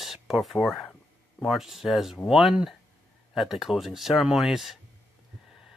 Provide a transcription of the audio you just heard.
Marched as one at the closing ceremonies.